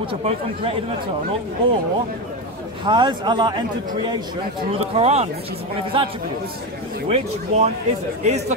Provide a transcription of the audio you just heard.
Which are both uncreated and eternal, or has Allah entered creation through the Quran, which is one of his attributes? Which one is it? Is the